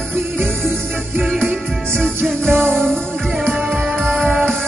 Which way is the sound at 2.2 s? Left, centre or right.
Right.